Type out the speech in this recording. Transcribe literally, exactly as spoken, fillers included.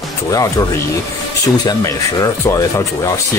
主要就是以休闲美食作为它主要吸。